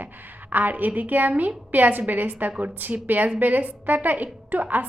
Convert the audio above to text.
আর এদিকে আমি পেঁয়াজ বেরেস্তা করছি। পেঁয়াজ বেরেস্তাটা একটু।